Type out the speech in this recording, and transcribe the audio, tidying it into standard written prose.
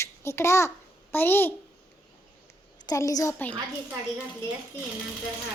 इकडं परी चालली झोपायला. आधी साडी घातली असती, नंतर.